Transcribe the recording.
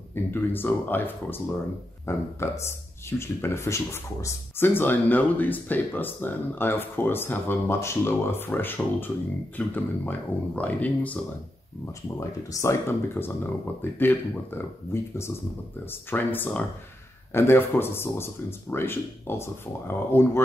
In doing so, I of course learn, and that's hugely beneficial, of course. Since I know these papers, then I of course have a much lower threshold to include them in my own writing, so I'm much more likely to cite them because I know what they did and what their weaknesses and what their strengths are. And they're of course a source of inspiration also for our own work.